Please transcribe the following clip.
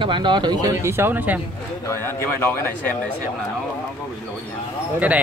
Các bạn đo thử chỉ số nó xem. Rồi anh Kim ơi, đo cái này xem để xem là nó có bị lỗi gì không. Cái đèn.